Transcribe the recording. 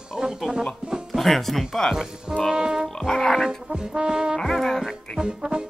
Autolla. Ajan sinun päällesi tällä autolla. Älä nyt! Älä helvetti!